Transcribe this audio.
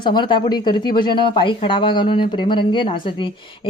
समर्थापुढी करती भजन, पायी खडावा घालून प्रेमरंगे नाचती.